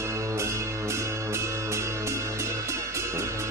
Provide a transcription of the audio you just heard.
(no speech)